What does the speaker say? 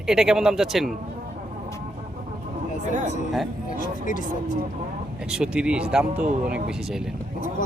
এটা কেমন দাম চাচ্ছেন? হ্যাঁ, 130। দাম তো অনেক বেশি চাইলেন।